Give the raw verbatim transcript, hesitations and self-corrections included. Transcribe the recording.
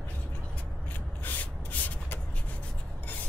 (no speech)